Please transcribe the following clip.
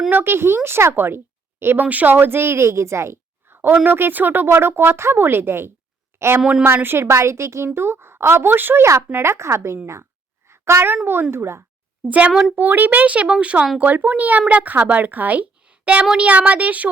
অন্যকে হিংসা করে এবং সহজেই রেগে যায়, অন্যকে ছোট বড় কথা বলে দেয়, এমন মানুষের বাড়িতে কিন্তু অবশ্যই আপনারা খাবেন না। কারণ বন্ধুরা, যেমন পরিবেশ এবং সংকল্প নিয়ে আমরা খাবার খাই, তেমনি আমাদের।